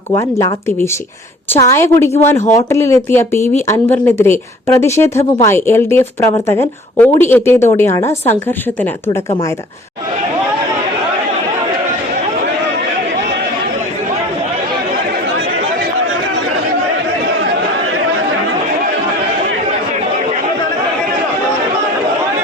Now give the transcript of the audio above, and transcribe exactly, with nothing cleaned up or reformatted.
ക്കുവാൻ ലാത്തി വീശി. ചായ കുടിക്കുവാൻ ഹോട്ടലിലെത്തിയ പി വി അൻവറിനെതിരെ പ്രതിഷേധവുമായി L D F പ്രവർത്തകൻ ഓടിയെത്തിയതോടെയാണ് സംഘർഷത്തിന് തുടക്കമായത്.